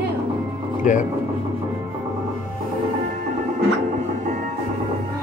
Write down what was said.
Yeah.